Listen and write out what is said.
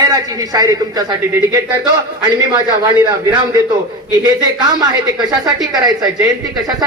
शायराची ही शायरी तुमच्यासाठी डेडिकेट करतो आणि मी माझ्या वाणीला विराम देतो की हे जे काम आहे ते कशासाठी करायचं आहे, जयंती कशासाठी.